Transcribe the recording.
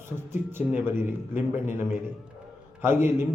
ಸ್ವಸ್ತಿಕ್ ಚಿಹ್ನೆ ಬರೀರಿ ಲಿಂಬೆಹಣ್ಣಿನ ಮೇಲೆ. ಹಾಗೆ.